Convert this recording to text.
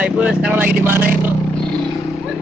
Ibu sekarang lagi di mana, Ibu?